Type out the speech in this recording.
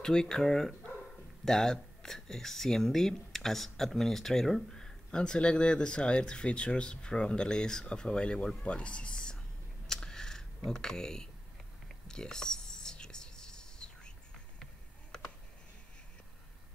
Tweaker.cmd as administrator and select the desired features from the list of available policies. Okay, yes.